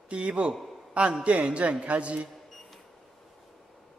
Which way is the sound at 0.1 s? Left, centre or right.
Right.